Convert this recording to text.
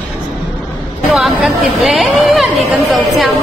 Nuam kan ti hle a ni kan zo chiah.